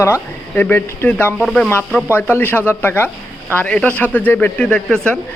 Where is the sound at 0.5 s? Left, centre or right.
Left.